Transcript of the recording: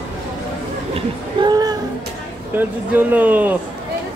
Kasi Jolo.